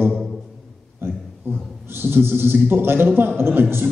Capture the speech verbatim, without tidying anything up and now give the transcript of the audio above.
Ay, oh, sige po, kahit ano pa. Ano may gusto.